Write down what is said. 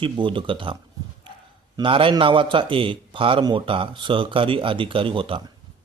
बोधकथा. नारायण नावाचा एक फार मोठा सहकारी अधिकारी होता.